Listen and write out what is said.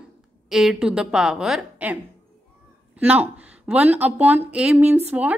A to the power m. Now 1 upon a means what?